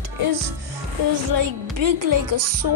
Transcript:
Is like big like a sword.